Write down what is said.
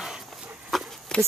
This